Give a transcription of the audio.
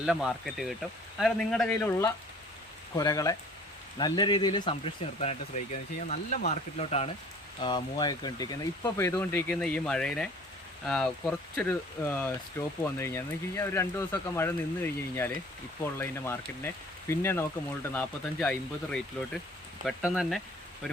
നല്ല മാർക്കറ്റ് കിട്ടും. അതായത് നിങ്ങളുടെ കയ്യിലുള്ള കൊലകളെ നല്ല രീതിയിൽ സംരക്ഷിച്ച് നിർത്താനായിട്ട് ശ്രമിക്കുക. എന്ന് വെച്ച് കഴിഞ്ഞാൽ നല്ല മാർക്കറ്റിലോട്ടാണ് മൂവ് ആയിക്കൊണ്ടിരിക്കുന്നത്. ഇപ്പോൾ പെയ്തുകൊണ്ടിരിക്കുന്ന ഈ മഴേനെ കുറച്ചൊരു സ്റ്റോപ്പ് വന്നു കഴിഞ്ഞാൽ, എന്ന് വെച്ച് കഴിഞ്ഞാൽ ഒരു 2 ദിവസമൊക്കെ മഴ നിന്ന് കഴിഞ്ഞ് കഴിഞ്ഞാൽ ഇപ്പോൾ ഉള്ളതിന്റെ മാർക്കറ്റിനെ പിന്നെ നമുക്ക് മുകളിലോട്ട് 45-50 റേറ്റിലോട്ട് പെട്ടെന്ന് തന്നെ ഒരു